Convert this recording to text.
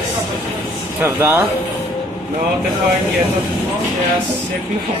Prawda? No, TVNG to się aż jak nowe.